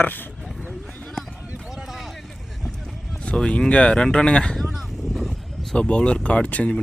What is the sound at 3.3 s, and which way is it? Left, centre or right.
Speech, centre.